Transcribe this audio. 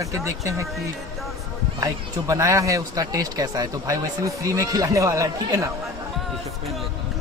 करके देखते हैं कि भाई जो बनाया है उसका टेस्ट कैसा है। तो भाई वैसे भी फ्री में खिलाने वाला है, ठीक है ना।